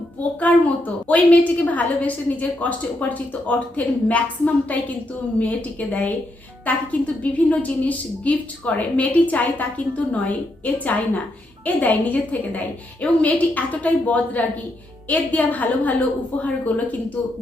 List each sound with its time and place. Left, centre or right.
0.2 s a woman's voice: left